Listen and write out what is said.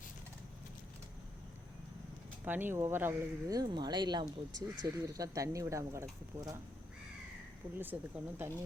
பனி ஓவராக விழுகுது, மழை இல்லாமல் போச்சு. செடிகளுக்கெல்லாம் தண்ணி விடாமல் கிடக்கு பூரா. புல் செதுக்கணும், தண்ணி.